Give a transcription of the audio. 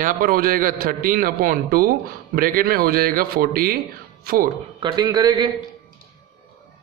यहाँ पर हो जाएगा 13/2, ब्रैकेट में हो जाएगा 44। कटिंग करेंगे।